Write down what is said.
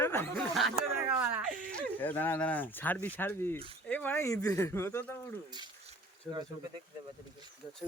দাঁড়া দাঁড়া। ছাড়বি ছাড়বি। এই মানে ইঁদুরের মতো তো উড়ু। দেখতে।